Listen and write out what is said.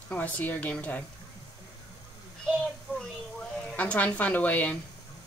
Oh, I see your gamer tag. Everywhere. I'm trying to find a way in.